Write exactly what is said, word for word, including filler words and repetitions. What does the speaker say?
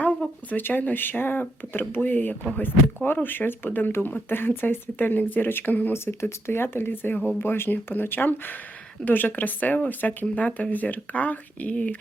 Звичайно, ще потребує якогось декору, щось будемо думати. Цей світильник з зірочками мусить тут стояти, Ліза його обожнює по ночам. Дуже красиво, вся кімната в зірках і.